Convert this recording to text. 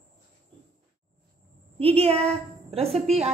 Ini dia resepi.